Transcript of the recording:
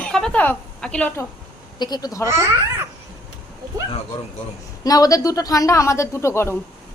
খাবে তো? আকিল ওঠো, দেখি একটু ধরো তো। না, গরম গরম। না, ওদের দুটো ঠান্ডা, আমাদের দুটো গরম।